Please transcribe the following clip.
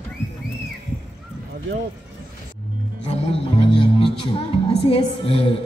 Adiós. Ramón Magaña Picho. Así es.